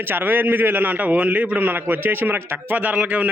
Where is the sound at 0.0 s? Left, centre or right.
Right.